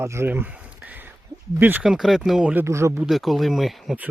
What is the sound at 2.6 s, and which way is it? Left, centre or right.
Speech, right.